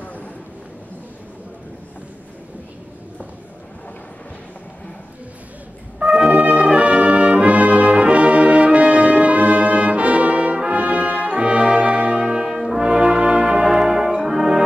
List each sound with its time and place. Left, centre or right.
6.1 s brass instrument: centre; by 11.3 s right
11.3 s brass instrument: right
12.2 s brass instrument: centre
12.8 s brass instrument: right